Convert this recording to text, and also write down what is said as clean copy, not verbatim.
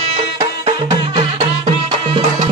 (no speech)